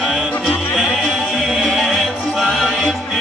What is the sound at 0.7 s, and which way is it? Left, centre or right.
Music, centre.